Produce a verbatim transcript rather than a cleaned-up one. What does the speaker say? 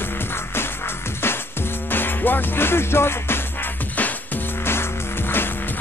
Watch the mission.